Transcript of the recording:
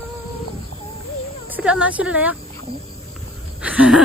출연하실래요?